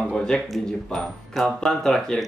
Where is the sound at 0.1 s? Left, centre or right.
Centre.